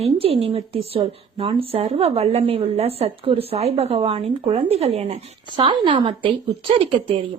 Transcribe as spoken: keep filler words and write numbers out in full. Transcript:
நெஞ்சை நிமிர்த்தி சொல், நான் சர்வ வல்லமை உள்ள சத்குரு சாய் பகவானின் குழந்தைகள் என. சாய் நாமத்தை உச்சரிக்க தெரியும்.